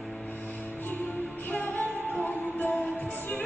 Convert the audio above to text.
You can't go back to.